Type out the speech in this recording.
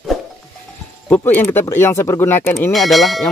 Pupuk yang saya pergunakan ini adalah yang